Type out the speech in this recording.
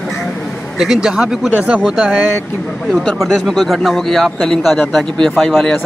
लेकिन जहाँ भी कुछ ऐसा होता है कि उत्तर प्रदेश में कोई घटना होगी, आपका लिंक आ जाता है कि PFI वाले ऐसा।